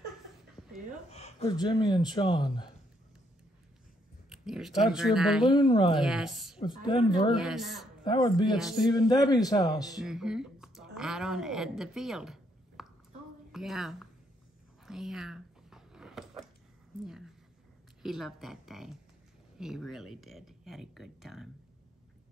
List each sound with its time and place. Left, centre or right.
0.6 s a sound: centre
1.1 s speech: left
4.3 s speech: centre
5.5 s speech: centre
5.9 s speech: centre
6.6 s speech: centre
7.3 s speech: centre
8.0 s speech: centre
10.0 s a woman's voice: centre
14.9 s a sound: centre
18.0 s speech: centre